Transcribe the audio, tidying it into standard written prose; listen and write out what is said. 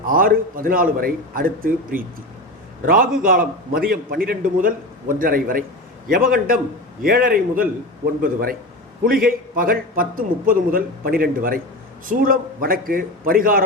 6:14 வரை. அடுத்து பிரீத்தி. ராகு காலம் மதியம் 12 முதல் 1:30 வரை. யமகண்டம் 7:30 முதல் 9 வரை. குளிகை பகல் 10:30 முதல் 12 வரை. சூலம் வடக்கு. பரிகாரம்.